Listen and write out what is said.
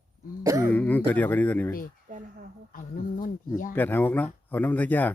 ตัวเดียวกันนี่ตัวนี้ไหม 856 เอาน้ำนนทิยา 856เนาะเอาน้ำทะยา